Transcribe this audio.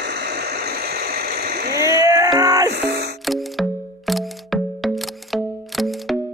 Yes!